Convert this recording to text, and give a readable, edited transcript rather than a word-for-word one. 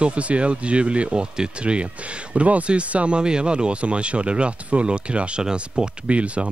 Officiellt juli 83. Och det var alltså i samma veva då som man körde rattfull och kraschade en sportbil så han